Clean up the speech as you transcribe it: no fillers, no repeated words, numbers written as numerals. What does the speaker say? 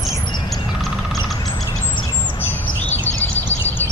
(no speech)